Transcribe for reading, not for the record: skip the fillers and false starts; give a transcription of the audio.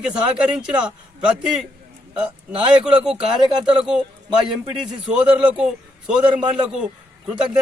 సహకరించిన ప్రతి నాయకులకు, కార్యకర్తలకు, మా ఎంపీటీసీ సోదరులకు, సోదరిమణులకు కృతజ్ఞత.